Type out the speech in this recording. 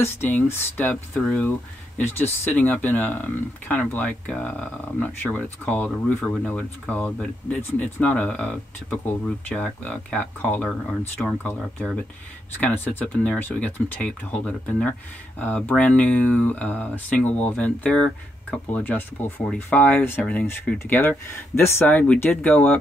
Existing step through is just sitting up in a kind of like, I'm not sure what it's called, a roofer would know what it's called, but it's not a typical roof jack cap collar or storm collar up there, but it just kind of sits up in there, so we got some tape to hold it up in there. Brand new single wall vent there, a couple adjustable 45s, everything's screwed together. This side we did go up.